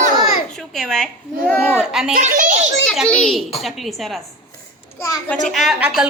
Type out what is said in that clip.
શું કહેવાય? મોર. અને ચકલી. ચકલી, સરસ. પછી આ.